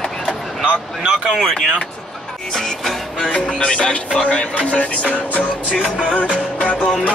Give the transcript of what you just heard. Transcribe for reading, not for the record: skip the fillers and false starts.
Knock on wood, you know? I mean, actually, fuck, I am going 60.